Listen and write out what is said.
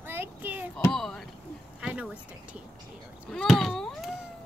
Like it. 4. I know it's 13. No.